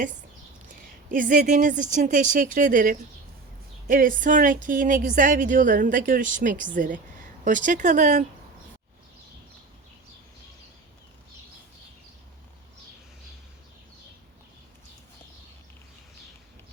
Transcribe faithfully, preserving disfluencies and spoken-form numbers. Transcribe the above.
İzlediğiniz için teşekkür ederim. Evet, sonraki yine güzel videolarımda görüşmek üzere. Hoşça kalın.